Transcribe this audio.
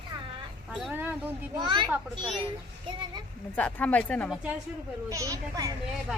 मला म्हणा 2-3 दिवस पापड करायला. मग थांबायचं ना मग. 400 रुपये रोज देऊन टाकले.